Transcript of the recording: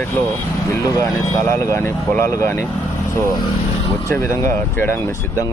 రేట్లో ఇల్లు కానీ, స్థలాలు కానీ, పొలాలు కానీ సో వచ్చే విధంగా చేయడానికి మేము సిద్ధంగా.